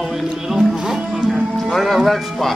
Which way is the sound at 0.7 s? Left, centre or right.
Centre.